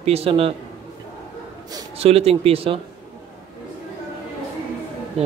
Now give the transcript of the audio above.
Piso na sulit yung piso.